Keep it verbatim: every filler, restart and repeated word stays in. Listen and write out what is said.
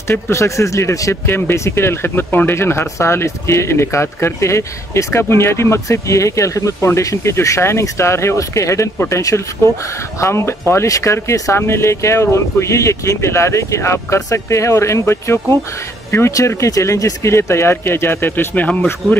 Step to Success Leadership Camp basically Al-Khidmat Foundation हर साल इसके इनेकाद करते हैं। इसका बुनियादी मकसद ये है कि अल-खिदमत फाउंडेशन के जो शाइनिंग स्टार है, उसके हिडन पोटेंशियल्स को हम पॉलिश करके सामने लेके आए और उनको ये यकीन दिला दें कि आप कर सकते हैं और इन बच्चों को फ्यूचर के चैलेंजेस के लिए तैयार किया जाता है। तो इसमें हम मशकूर।